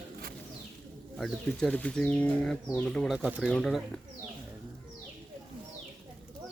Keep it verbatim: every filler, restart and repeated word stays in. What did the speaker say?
അടുപ്പിച്ചടുപ്പിച്ച് ഇങ്ങനെ പോന്നിട്ട് ഇവിടെ കത്രിക കൊണ്ടാണ്.